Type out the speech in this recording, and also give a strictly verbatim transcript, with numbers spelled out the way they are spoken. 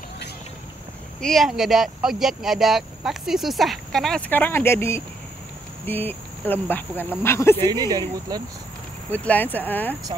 Iya, nggak ada ojek, nggak ada taksi, susah. Karena sekarang ada di di lembah, bukan lembah. Ya, ini dari Woodlands. Woodlands, uh.